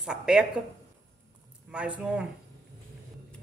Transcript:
Sapeca. Mas não.